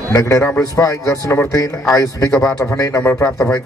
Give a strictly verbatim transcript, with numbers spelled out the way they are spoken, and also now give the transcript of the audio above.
निकै राम्रो spike Jersey number तीन आयुष विकबाट भने नम्बर प्राप्त भएको।